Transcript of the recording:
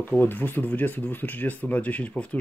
Około 220-230 na 10 powtórzeń.